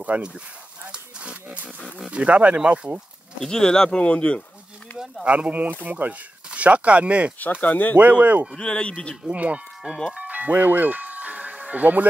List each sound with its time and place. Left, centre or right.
0.0 s speech: right
0.9 s livestock: right
2.0 s speech: right
3.3 s speech: centre
5.2 s speech: right
7.6 s speech: left
8.0 s speech: right
8.5 s speech: centre
9.3 s speech: right
10.1 s music: right